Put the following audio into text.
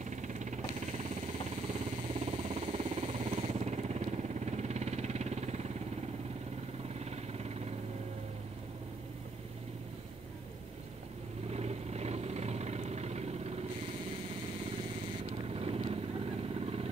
(no speech)